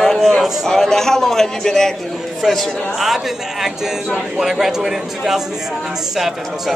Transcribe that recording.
Was. All right, now how long have you been acting professionally? I've been acting when I graduated in 2007. Okay.